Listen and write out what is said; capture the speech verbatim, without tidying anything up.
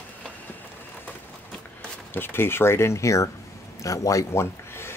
This piece right in here, that white one.